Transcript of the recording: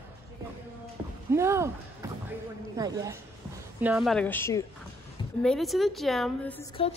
No. Not yet. No, I'm about to go shoot. Made it to the gym. This is Coach.